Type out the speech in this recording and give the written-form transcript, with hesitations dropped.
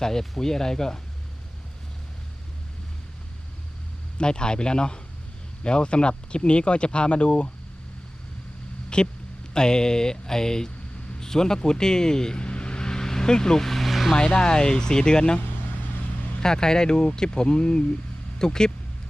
ใส่ปุ๋ยอะไรก็ ได้ถ่ายไปแล้วเนาะ เดี๋ยวสำหรับคลิปนี้ก็จะพามาดู คลิปไอ สวนผักกูดที่ เพิ่งปลูกใหม่ได้4 เดือนเนาะ ถ้าใครได้ดูคลิปผม ทุกคลิป